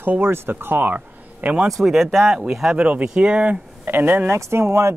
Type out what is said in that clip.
towards the car. And once we did that, we have it over here. And then next thing we want to